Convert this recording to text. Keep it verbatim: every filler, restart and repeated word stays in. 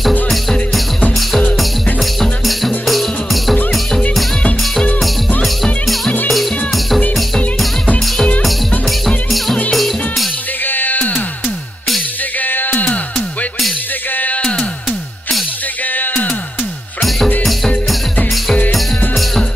मैं मर जाऊंगा, ऐसे तो ना तड़पो।